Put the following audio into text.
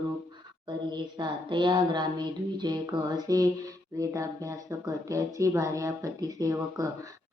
रूप परियेसा. तया ग्रामे द्विज एक असे वेदाभ्यासक, त्याची भार्या पतिसेवक.